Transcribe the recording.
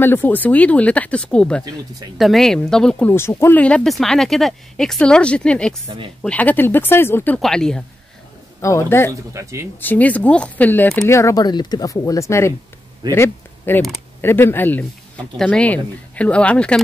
اللي فوق suede واللي تحت سكوبا. 290. تمام، double كلوش، وكله يلبس معانا كده X large 2 X. تمام. والحاجات ال big size قلت لكم عليها. ده قطعتين. شميز جوخ في اللي هي ال rubber اللي بتبقى فوق، ولا اسمها rib؟ Rib. Rib rib مقلم. خامته ما شاء الله تمام. جميلة. حلو قوي. عامل كام؟